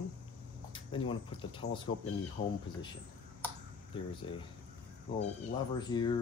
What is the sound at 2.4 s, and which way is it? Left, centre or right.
Speech, left.